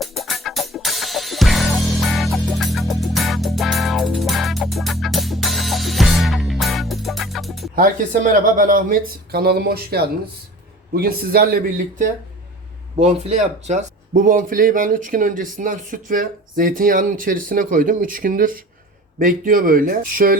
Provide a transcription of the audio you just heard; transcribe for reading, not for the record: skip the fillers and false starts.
Herkese merhaba, ben Ahmet. Kanalıma hoş geldiniz. Bugün sizlerle birlikte bonfile yapacağız. Bu bonfileyi ben 3 gün öncesinden süt ve zeytinyağının içerisine koydum. 3 gündür bekliyor böyle. Şöyle.